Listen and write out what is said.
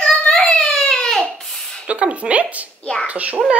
Mit. Du kommst mit? Ja. Zur Schule?